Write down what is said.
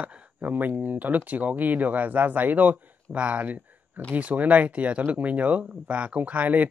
Mình cháu Lực chỉ có ghi được ra giấy thôi và ghi xuống đến đây thì cháu Lực mới nhớ và công khai lên.